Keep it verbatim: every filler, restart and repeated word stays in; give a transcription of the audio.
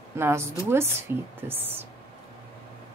nas duas fitas.